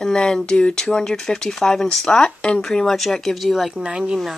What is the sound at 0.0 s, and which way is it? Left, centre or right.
Speech, centre.